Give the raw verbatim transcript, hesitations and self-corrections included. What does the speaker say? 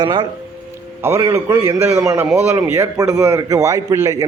அதனால் அவர்களுக்குள் எந்தவிதமான மோதலும் ஏற்படுவதற்கு வாய்ப்பில்லை.